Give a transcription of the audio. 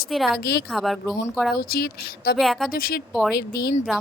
আগে খাবার গ্রহণ করা উচিত। তবে একাদশীর পরের দিন।